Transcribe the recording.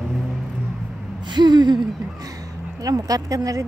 Alam mo, kat na rin.